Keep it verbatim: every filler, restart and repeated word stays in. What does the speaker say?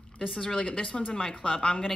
This is really good. This one's in my club. I'm gonna